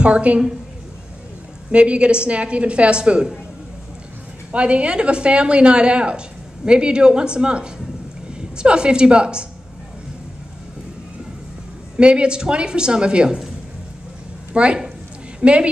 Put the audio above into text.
Parking. Maybe you get a snack, even fast food. By the end of a family night out, maybe you do it once a month, it's about $50. Maybe it's 20 for some of you, right? Maybe